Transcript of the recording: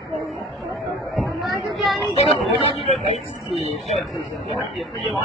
我们是这样。这个国家就是没自己。